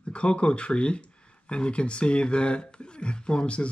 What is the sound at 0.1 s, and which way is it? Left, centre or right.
Speech, left.